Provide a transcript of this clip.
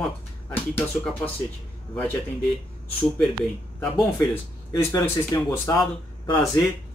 Aqui está seu capacete, vai te atender super bem. Tá bom, filhos? Eu espero que vocês tenham gostado. Prazer.